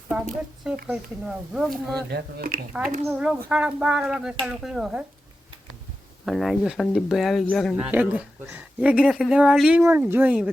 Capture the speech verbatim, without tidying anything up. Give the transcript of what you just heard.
સ્વાગત છે ફરીથી નવા વ્લોગમાં. આજનો વ્લોગ સાડા બાર વાગે ચાલુ કર્યો છે અને આજે સંદીપભાઈ આવી ગયા. એક એક દવા લઈ આવ્યો ને જોઈ.